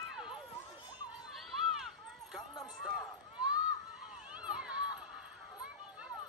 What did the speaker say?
Gangnam Style.